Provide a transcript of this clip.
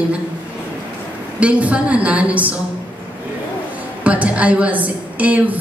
Bengifana nani so, but I was.